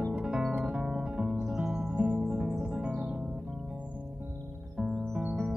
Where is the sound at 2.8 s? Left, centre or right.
Right.